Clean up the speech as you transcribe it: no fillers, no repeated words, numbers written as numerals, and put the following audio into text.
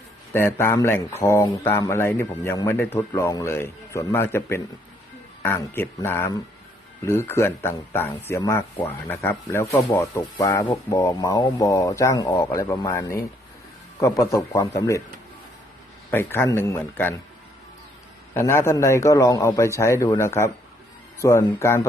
แต่ตามแหล่งคลองตามอะไรนี่ผมยังไม่ได้ทดลองเลย ส่วนมากจะเป็น อ่างเก็บน้ำ หรือเขื่อนต่างๆ เสียมากกว่านะครับ แล้วก็บ่อตกปลาพวกบ่อเมาบ่อจ้างออกอะไรประมาณนี้ ก็ประสบความสำเร็จ ไปขั้นหนึ่งเหมือนกัน นะท่านใดก็ลองเอาไปใช้ดูนะครับ ส่วนการ